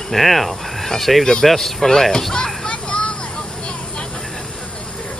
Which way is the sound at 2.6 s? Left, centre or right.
Left.